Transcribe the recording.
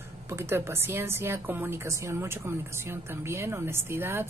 Un poquito de paciencia, comunicación, mucha comunicación también, honestidad,